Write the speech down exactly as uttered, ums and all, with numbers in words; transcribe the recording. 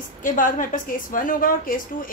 इसके बाद हमारे पास केस वन होगा और केस टू।